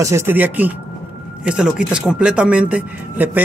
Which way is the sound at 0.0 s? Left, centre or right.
Centre.